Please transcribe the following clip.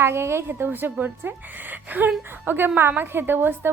আগে আগেই খেতে বসে পড়ছে, কারণ ওকে মামা খেতে বসতে।